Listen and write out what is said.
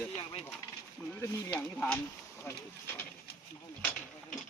มันจะมีเลี้ยงที่ฐาน